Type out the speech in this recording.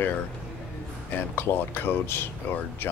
And Claude Coats or John.